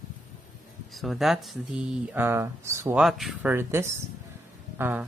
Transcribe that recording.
So that's the swatch for this.